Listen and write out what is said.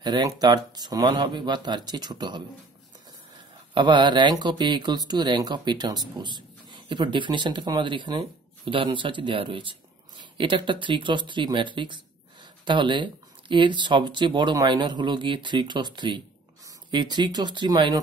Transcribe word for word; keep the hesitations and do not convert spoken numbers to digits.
Rank তার সমান হবে বা তার চেয়ে ছোট হবে। আবার rank of A equals to rank of A transpose. এরপর ডেফিনেশনটাকে আমাদের এখানে উদাহরণ সাহায্যে দেওয়া রয়েছে। এটা একটা three cross three matrix. তাহলে এর সবচেয়ে বড় মাইনর হলো গিয়ে three cross three. এই three cross three minor.